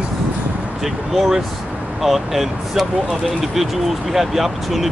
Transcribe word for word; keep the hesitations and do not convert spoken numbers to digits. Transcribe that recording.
Jacob Morris, uh, and several other individuals. We had the opportunity.